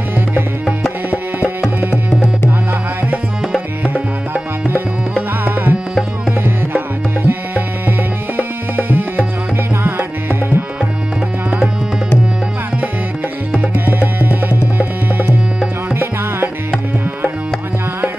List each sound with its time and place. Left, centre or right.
3.8 s music: right
5.4 s tabla: right
7.2 s tabla: right
8.4 s music: right
13.8 s tabla: right
15.9 s music: right